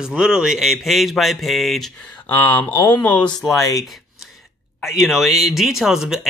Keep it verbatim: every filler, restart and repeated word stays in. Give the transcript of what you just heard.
Literally a page by page, um, almost like, you know, it details